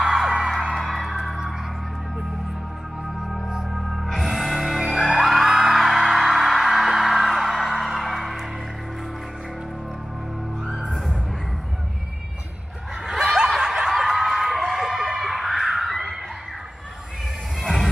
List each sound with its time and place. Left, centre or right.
0.0 s music: centre
3.2 s music: centre
3.4 s music: centre
3.9 s music: centre
13.0 s snicker: centre
13.8 s a sound: centre
17.6 s music: centre